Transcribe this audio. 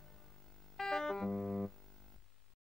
(no speech)